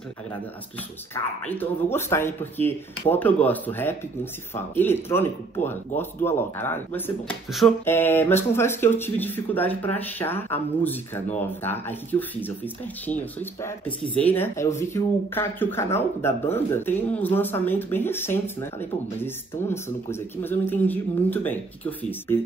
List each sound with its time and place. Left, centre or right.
1.1 s speech: centre